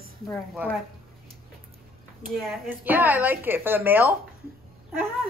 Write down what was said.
Right. What? Yeah, it's Yeah, I like it. For the mail?